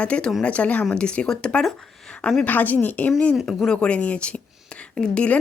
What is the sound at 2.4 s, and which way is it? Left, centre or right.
Speech, left.